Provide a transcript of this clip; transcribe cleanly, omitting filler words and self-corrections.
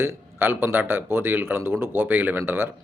கால்பந்தாட்ட போட்டிகளில் கலந்து கொண்டு கோப்பைகளை வென்றவர்.